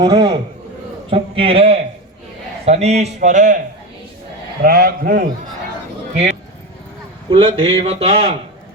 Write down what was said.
Guru Sukra Saneeswara Rahu குலதேவதா.